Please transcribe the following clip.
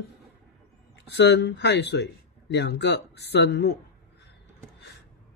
申亥水两个生木。